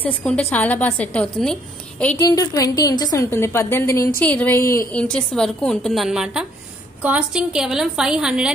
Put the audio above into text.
వేసేసుకుంటే చాలా బాగా సెట్ అవుతుంది. 18 to 20 inches ఉంటుంది, 18 నుంచి 20 ఇంచెస్ వరకు ఉంటుంది అనమాట. కాస్టింగ్ కేవలం 500.